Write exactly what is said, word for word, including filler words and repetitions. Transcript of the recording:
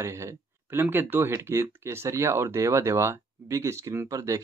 है। फिल्म के दो हिट गीत केसरिया और देवा देवा बिग स्क्रीन पर देख।